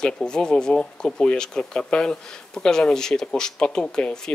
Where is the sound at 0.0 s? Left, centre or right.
Centre.